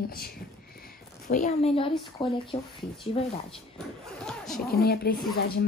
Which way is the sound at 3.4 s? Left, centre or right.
Centre.